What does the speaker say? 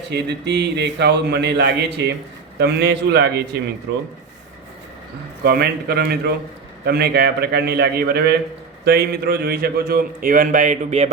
છેદતી રેખાઓ મને લાગે છે. તમને શું લાગે છે મિત્રો? કોમેન્ટ કરો મિત્રો, તમને કયા પ્રકારની લાગી, બરાબર? તો અહીં મિત્રો જોઈ શકો છો, a1 by a2 બે.